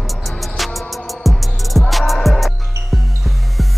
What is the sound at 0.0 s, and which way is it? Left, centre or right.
Music, centre.